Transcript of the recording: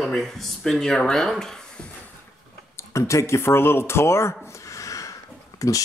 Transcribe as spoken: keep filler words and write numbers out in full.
Let me spin you around and take you for a little tour. I can